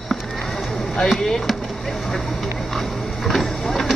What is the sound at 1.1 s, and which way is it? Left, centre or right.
Speech, centre.